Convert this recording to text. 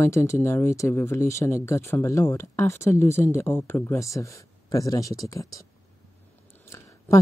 Went on to narrate a revelation he got from the Lord after losing the All Progressive presidential ticket.